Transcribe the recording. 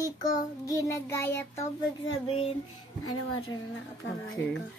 Hindi ko ginagaya to. Pag sabihin, ano marunong ako pangalan ko.